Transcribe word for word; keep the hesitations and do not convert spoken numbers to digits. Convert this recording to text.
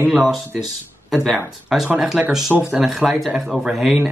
Last. Het is... Het werkt. Hij is gewoon echt lekker soft en hij glijdt er echt overheen.